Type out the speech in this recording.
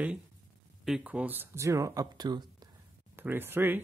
equals 0 up to 3 3.